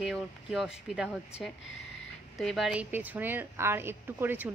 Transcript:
ওর কী অসুবিধা হচ্ছে। তো এবার এই পেছনের আর একটু করে চুল।